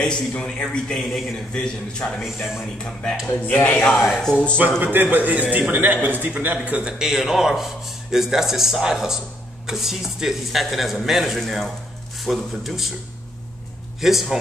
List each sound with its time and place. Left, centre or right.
0.4 s a man's voice: centre
3.3 s speech: left
3.9 s a man's voice: centre
4.6 s a man's voice: right
6.8 s a man's voice: centre
14.0 s speech: centre